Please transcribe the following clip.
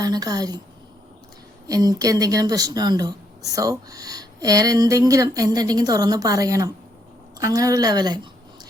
കാര്യം, എനിക്ക് എന്തെങ്കിലും പ്രശ്നമുണ്ടോ? സോ വേറെ എന്തെങ്കിലും എന്തുണ്ടെങ്കിലും തുറന്ന് പറയണം, അങ്ങനെ ഒരു ലെവലായി.